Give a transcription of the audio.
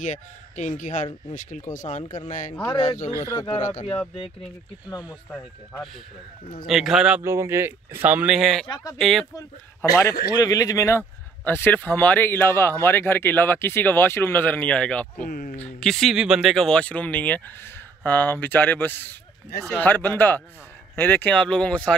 है कि इनकी हर मुश्किल को आसान करना है, इनकी हर हर एक दूसरा घर ज़रूरत को पूरा करना। आप देख रहे हैं कि कितना मुस्तहिक है हर दूसरा। ये घर आप लोगों के सामने है। ये हमारे पूरे विलेज में ना सिर्फ हमारे अलावा, हमारे घर के अलावा किसी का वॉशरूम नज़र नहीं आएगा आपको। किसी भी बंदे का वॉशरूम नहीं है। हाँ बेचारे बस हर बंदा, ये देखें आप लोगों को सारे।